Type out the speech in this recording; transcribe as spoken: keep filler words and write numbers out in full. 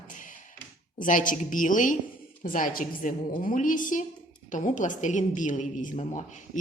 Зайчик білий, зайчик в зимовому лісі, тому пластилін білий візьмемо. І